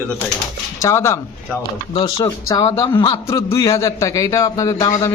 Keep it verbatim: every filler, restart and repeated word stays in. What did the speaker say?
হাজার টাকা। চাওয়া দাম? চাওয়া দাম। দর্শক, চাওয়া দাম মাত্র দুই হাজার টাকা। এটাও আপনাদের দামাদামি।